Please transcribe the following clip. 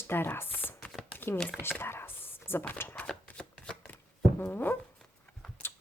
Teraz? Kim jesteś teraz? Zobaczymy.